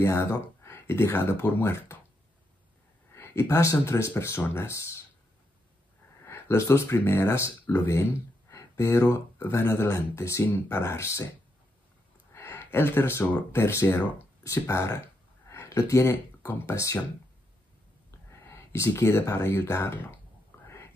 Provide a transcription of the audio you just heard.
Y dejado por muerto. Y pasan tres personas. Las dos primeras lo ven, pero van adelante sin pararse. El tercero se para, lo tiene compasión y se queda para ayudarlo.